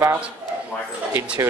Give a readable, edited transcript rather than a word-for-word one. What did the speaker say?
Into